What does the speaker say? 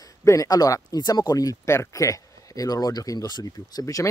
Bene, allora iniziamo con il perché è l'orologio che indosso di più. Semplicemente.